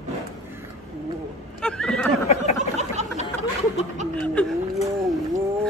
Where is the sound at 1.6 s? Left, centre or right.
Centre.